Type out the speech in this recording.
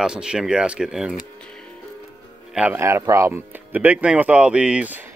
Shim gasket and haven't had a problem. The big thing with all these